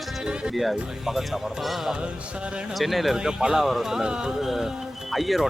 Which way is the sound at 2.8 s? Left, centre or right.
Centre.